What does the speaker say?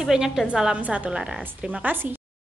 Banyak dan salam satu laras. Terima kasih.